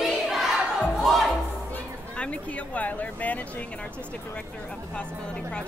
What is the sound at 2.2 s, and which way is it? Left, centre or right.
Speech, centre.